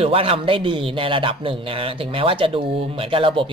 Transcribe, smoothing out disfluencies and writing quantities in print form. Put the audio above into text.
ถือว่าทำได้ดีในระดับหนึ่งนะฮะถึงแม้ว่าจะดูเหมือนกับระบบ